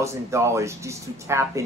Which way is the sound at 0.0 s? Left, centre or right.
Centre.